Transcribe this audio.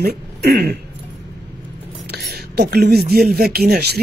Donc اللويز ديال ال 20 كاينه 20.